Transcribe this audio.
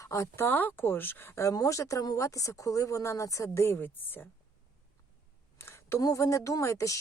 А також може травмуватися, коли вона на це дивиться. Тому ви не думаєте,